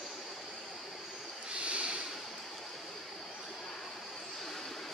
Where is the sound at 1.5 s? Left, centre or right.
Right.